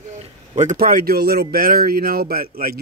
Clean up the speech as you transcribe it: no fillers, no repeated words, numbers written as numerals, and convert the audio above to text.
We could probably do a little better, you know, but like